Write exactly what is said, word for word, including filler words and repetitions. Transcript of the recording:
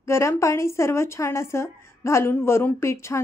गरम पाणी सर्व छान असं घालून वरून पीठ छान.